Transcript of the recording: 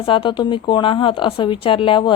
आता तुम्ही कोण आहात असं विचारल्यावर.